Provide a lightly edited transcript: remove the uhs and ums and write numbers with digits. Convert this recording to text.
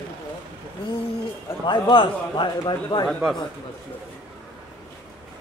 भाई बस, भाई भाई भाई बस।